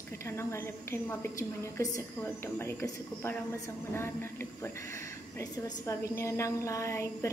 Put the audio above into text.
खोथा नांलायलायबाथाय माबायदि मोनो गोसोखौ, एकदमबारे गोसोखौ बारा मोजां मोना आरोना लोगोफोर। ओमफ्राय सोरबा सोरबा बिदिनो नांलाय।